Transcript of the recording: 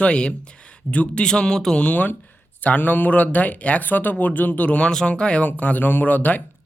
যুক্তিসম্মত অনুমান 4 নম্বর অধ্যায়, 100 পর্যন্ত রোমান সংখ্যা এবং 5 নম্বর অধ্যায়।